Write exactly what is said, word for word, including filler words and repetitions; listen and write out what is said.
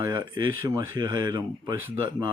യേശു മശീഹയിലും പരിശുദ്ധാത്മാ.